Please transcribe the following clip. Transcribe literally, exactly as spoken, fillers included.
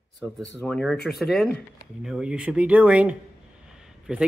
So if this is one you're interested in, you know what you should be doing. If you're thinking